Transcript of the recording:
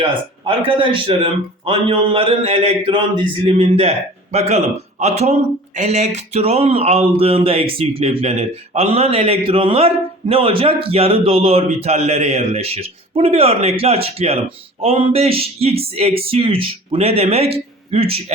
Arkadaşlarım, anyonların elektron diziliminde bakalım, atom elektron aldığında eksi yükle yüklenir. Alınan elektronlar ne olacak? Yarı dolu orbitallere yerleşir. Bunu bir örnekle açıklayalım. 15x eksi 3 bu ne demek? 3.